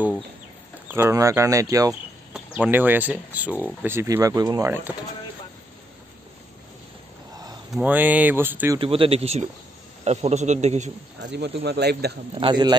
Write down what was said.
কৰোণাৰ কাৰণে এতিয়াও বন্ধে হৈ আছে, চ' বেছি ভিৰ ভাৰ কৰিব নোৱাৰে তাতে। মই এই বস্তুটো ইউটিউবতে দেখিছিলোঁ আৰু ফটো চটোত দেখিছোঁ। আজি মই তোমাক লাইভ দেখাম। আজি।